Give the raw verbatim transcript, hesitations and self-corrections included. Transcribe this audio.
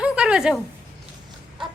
શું કરવા જવું?